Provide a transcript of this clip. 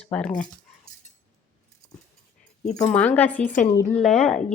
பாருங்கள், இப்போ மாங்காய் சீசன் இல்லை.